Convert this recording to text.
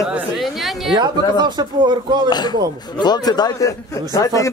Я би казав, що по огірковий додому. Хлопці, дайте їм.